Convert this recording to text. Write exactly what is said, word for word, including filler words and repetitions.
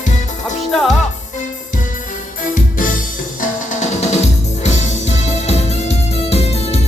갑시다.